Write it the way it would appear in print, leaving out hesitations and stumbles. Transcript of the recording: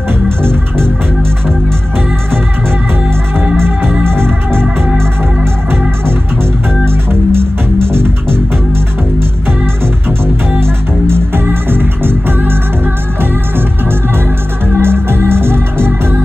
(no speech)